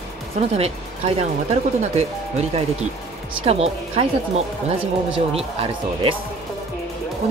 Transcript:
そのため階段を渡ることなく乗り換えでき、しかも改札も同じホーム上にあるそうです。この